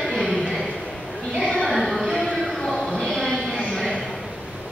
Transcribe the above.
ております。皆様のご協力をお願いいたします。